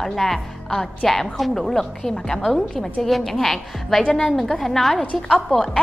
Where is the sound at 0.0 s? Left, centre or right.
Centre.